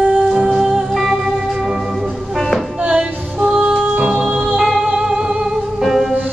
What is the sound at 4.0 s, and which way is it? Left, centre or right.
Music, right.